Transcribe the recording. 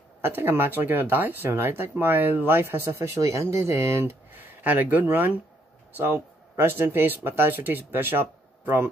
I think I'm actually gonna die soon. I think my life has officially ended and had a good run. So, rest in peace, Matthias Ortiz Bishop from